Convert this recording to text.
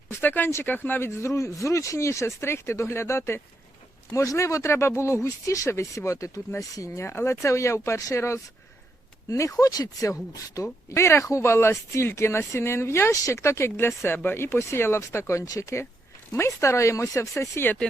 У стаканчиках навіть зручніше стригти, доглядати. Можливо, треба було густіше висівати тут насіння, але це я в перший раз не хочеться густо. Вирахувала стільки насінин в ящик, так як для себе, і посіяла в стаканчики. Ми стараємося все сіяти.